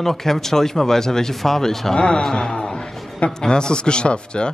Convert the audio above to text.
Noch kämpft, schaue ich mal weiter, welche Farbe ich habe. Ah. Dann hast du es geschafft, ja?